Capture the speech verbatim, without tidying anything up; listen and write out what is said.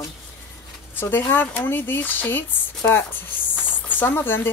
So they have only these sheets, but some of them they